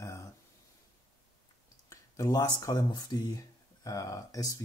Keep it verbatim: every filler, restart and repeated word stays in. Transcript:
Uh, the last column of the uh, S V.